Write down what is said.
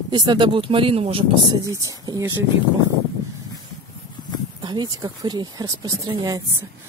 Здесь надо будет малину, можно посадить и ежевику. А видите, как пырей распространяется.